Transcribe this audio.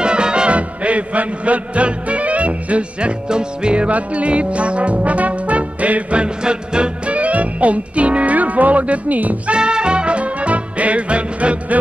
Even geduld. Ze zegt ons weer wat liefs. Even geduld. Om 10 uur volgt het nieuws. Even geduld.